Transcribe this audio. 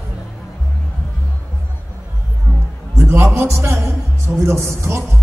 We don't have much time, so we just cut.